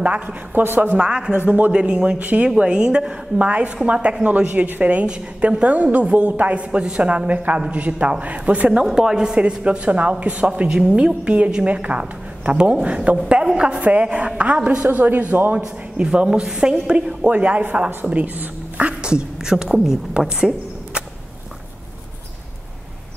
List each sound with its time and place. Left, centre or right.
0.0 s a woman's voice: right
0.9 s a woman's voice: right
1.3 s speech: right
1.7 s a woman's voice: centre
5.0 s a woman's voice: centre
8.8 s a woman's voice: centre
14.9 s speech: right
16.0 s a woman's voice: centre
19.0 s a woman's voice: centre